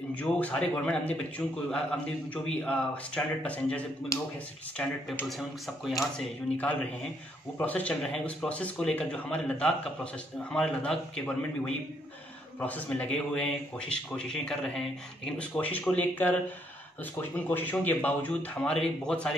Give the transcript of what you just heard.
जो सारे गवर्नमेंट अपने बच्चों को, अपने जो भी स्ट्रैंडेड पैसेंजर्स लोग हैं, स्ट्रैंडेड पीपल्स हैं, उन सबको यहाँ से जो निकाल रहे हैं, वो प्रोसेस चल रहे हैं। उस प्रोसेस को लेकर जो हमारे लद्दाख का प्रोसेस, हमारे लद्दाख के गवर्नमेंट भी वही प्रोसेस में लगे हुए हैं, कोशिशें कर रहे हैं। लेकिन उस कोशिश को लेकर, उन कोशिशों के बावजूद हमारे बहुत सारे